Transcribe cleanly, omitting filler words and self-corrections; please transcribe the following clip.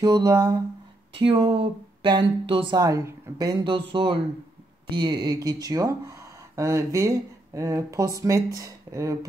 Tiobendozol diye geçiyor. Ve Posmet.